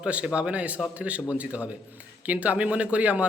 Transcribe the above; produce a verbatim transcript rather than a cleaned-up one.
সে পাবে না, এই সওয়াব থেকে সে বঞ্চিত হবে। কিন্তু আমি মনে করি আমার।